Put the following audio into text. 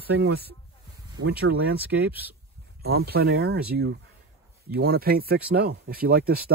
Thing with winter landscapes en plein air is you want to paint thick snow. If you like this style.